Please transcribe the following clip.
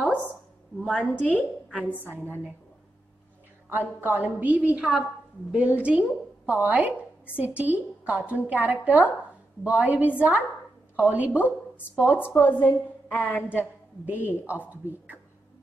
House, Monday and Saina Nehwal. On column B we have building, poet, city, cartoon character, boy wizard, holy book, sports person and day of the week.